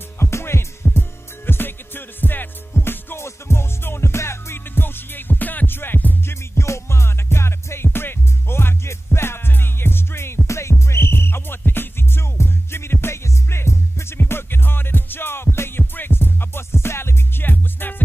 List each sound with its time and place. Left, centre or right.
0.2 s music: left
1.4 s music: left
6.6 s music: left